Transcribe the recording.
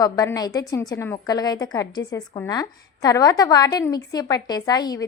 కొబ్బరిని అయితే చిన్న చిన్న ముక్కలుగా అయితే కట్ చేసేసుకున్నా. తర్వాత వాటిని మిక్సీ పట్టేసా. ఈ